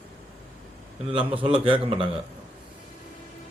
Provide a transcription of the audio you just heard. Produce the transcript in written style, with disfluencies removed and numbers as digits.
நம்ம சொல்ல கேட்க மாட்டாங்க.